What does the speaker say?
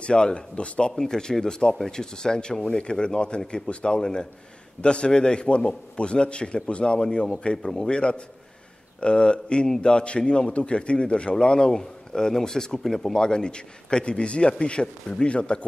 Dostopen, ker če ni dostopen, je čisto vseeno, če imamo neke vrednote nekje postavljene, da seveda jih moramo poznati, če jih ne poznamo, nimamo kaj promovirati, in da če nimamo tukaj aktivnih državljanov, nam vse skupaj ne pomaga nič. Kajti vizija piše približno tako.